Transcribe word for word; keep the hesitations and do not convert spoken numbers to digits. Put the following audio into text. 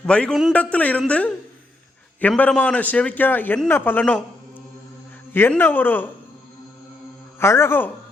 வைகுண்டத்தில் இருந்து எம்பெருமானை சேவிக்க என்ன பலனோ, என்ன ஒரு அழகோ.